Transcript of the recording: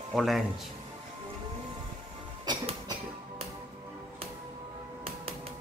Orange.